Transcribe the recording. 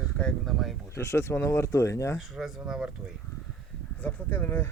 Така, як вона має бути. Що щось воно вартує, ні? Щось вона вартує. Заплатили ми.